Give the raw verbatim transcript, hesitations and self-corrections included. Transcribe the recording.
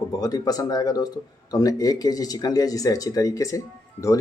बहुत ही पसंद आएगा दोस्तों। तो हमने एक के जी चिकन लिया जिसे अच्छी तरीके से धो।